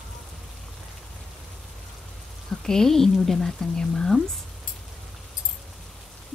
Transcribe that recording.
Oke, ini udah matang ya, Moms.